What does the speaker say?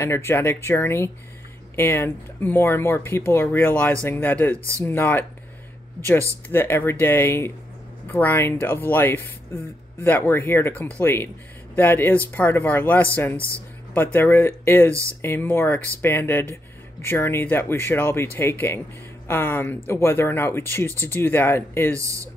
Energetic journey, and more and more people are realizing that it's not just the everyday grind of life that we're here to complete. That is part of our lessons, but there is a more expanded journey that we should all be taking. Whether or not we choose to do that is